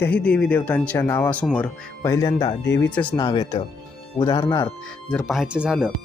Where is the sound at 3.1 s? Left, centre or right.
Centre.